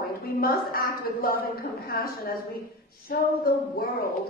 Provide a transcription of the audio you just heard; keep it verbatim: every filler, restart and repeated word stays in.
We must act with love and compassion as we show the world.